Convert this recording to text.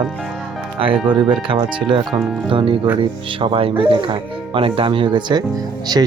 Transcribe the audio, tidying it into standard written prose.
আগে গরিবের খাবার ছিল, এখন ধনী গরিব সবাই মিলে খায়, অনেক দামি হয়ে গেছে। সেই।